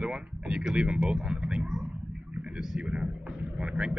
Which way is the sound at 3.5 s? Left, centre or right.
Centre.